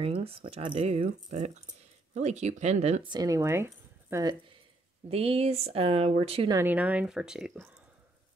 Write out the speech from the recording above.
Which I do, but really cute pendants anyway. But these were $2.99 for two.